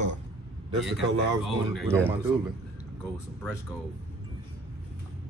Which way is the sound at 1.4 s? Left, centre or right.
Centre.